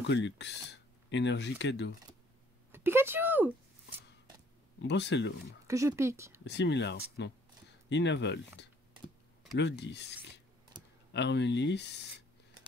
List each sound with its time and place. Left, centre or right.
0.0 s speech: left
2.7 s a sound: centre
4.8 s speech: left
5.7 s speech: centre
6.4 s speech: left
10.8 s computer keyboard: centre
11.1 s speech: left